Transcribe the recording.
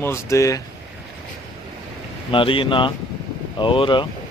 De Marina ahora.